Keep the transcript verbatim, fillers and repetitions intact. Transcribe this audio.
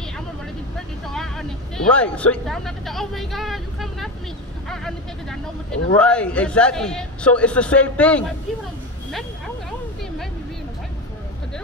I'm a religious person, so I understand. Right. So, so I'm not gonna say, oh my God, you coming after me. I understand because I know what's in the Right, exactly. So it's the same thing. But people don't, maybe, I don't, I don't think maybe reading the Bible for real. 'Cause they